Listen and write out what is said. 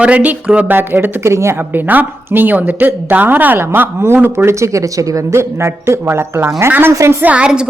ஒரு அடி grow bag எடுத்துக்கிறீங்க அப்படின்னா நீங்கள் வந்துட்டு தாராளமாக 3 புளிச்சக்கீரை செடி வந்து நட்டு வளர்க்கலாங்க. ஆமாங்க ஃப்ரெண்ட்ஸ், ஆரஞ்சு.